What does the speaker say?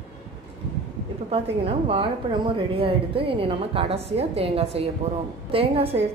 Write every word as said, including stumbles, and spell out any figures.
இப்போ பார்த்தீங்கன்னா வாழைப்பழமும் ரெடி ஆகிடுது. இனி நம்ம கடைசியாக தேங்காய் செய்ய போகிறோம். தேங்காய் செய்ய.